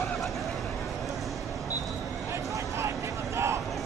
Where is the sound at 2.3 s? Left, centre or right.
Right.